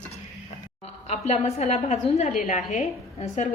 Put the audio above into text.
आपला मसाला भाजून झालेला आहे. सर्व.